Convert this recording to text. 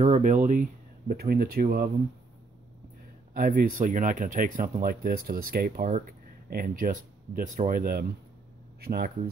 Durability between the two of them. Obviously, you're not going to take something like this to the skate park and just destroy the schnockers.